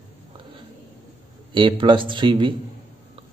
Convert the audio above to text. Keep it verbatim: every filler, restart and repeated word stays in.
A plus three B.